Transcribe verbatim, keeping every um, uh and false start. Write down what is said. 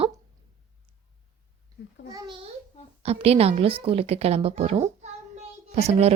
அப்படியே நாங்களும் ஸ்கூலுக்கு கிளம்ப போகிறோம். பசங்களும்.